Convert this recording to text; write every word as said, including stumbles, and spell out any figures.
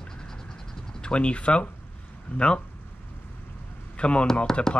twenty-four. No. Come on, multiplier.